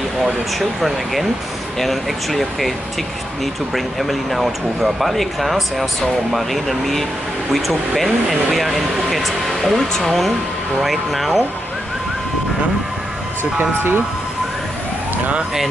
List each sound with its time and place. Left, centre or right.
0.6 s speech: centre
3.7 s speech: centre
13.4 s speech: right